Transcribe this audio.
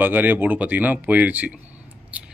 பகாரியா board பார்த்தீங்கன்னா போயிடுச்சு.